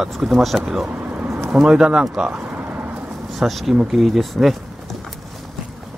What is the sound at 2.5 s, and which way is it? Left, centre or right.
Vehicle, right.